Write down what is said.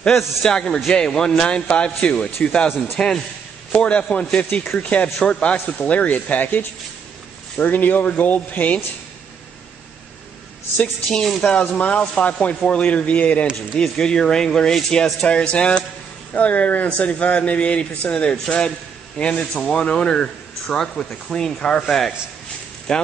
This is stock number J1952, a 2010 Ford F-150 Crew Cab Short Box with the Lariat package. Burgundy over gold paint. 16,000 miles, 5.4 liter V8 engine. These Goodyear Wrangler ATS tires have probably right around 75, maybe 80% of their tread. And it's a one-owner truck with a clean Carfax. Down